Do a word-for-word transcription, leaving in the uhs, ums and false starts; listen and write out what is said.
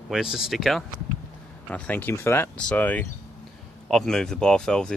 Where's the sticker? I thank him for that. So I've moved the blow-off valve this.